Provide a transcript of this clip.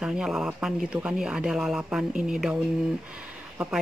Misalnya lalapan gitu kan ya, ada lalapan ini daun pepaya.